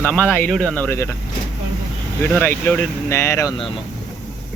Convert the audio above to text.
നമ്മ അത് അതിലൂടെ വന്ന പ്രീതിയേട്ടാ, വീടിന്ന് റൈറ്റിലൂടെ നേരെ വന്ന് നമ്മ.